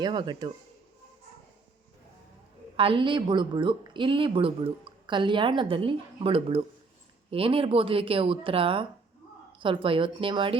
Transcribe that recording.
ಒಗಟು. ಅಲ್ಲಿ ಬುಳುಬುಳು, ಇಲ್ಲಿ ಬುಳುಬುಳು, ಕಲ್ಯಾಣದಲ್ಲಿ ಬುಳುಬುಳು. ಏನಿರ್ಬೋದು ಇದಕ್ಕೆ ಉತ್ತರ? ಸ್ವಲ್ಪ ಯೋಚನೆ ಮಾಡಿ.